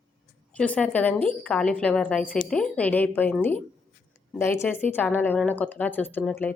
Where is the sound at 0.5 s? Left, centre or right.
Centre.